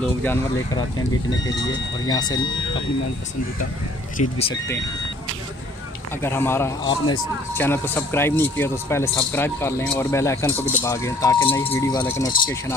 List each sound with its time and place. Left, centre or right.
0.2 s speech: centre
4.2 s speech: centre
6.2 s speech: centre